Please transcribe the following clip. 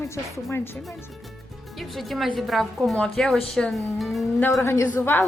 Часу менше і менше. І вже Діма зібрав комод. Я його ще не організувала.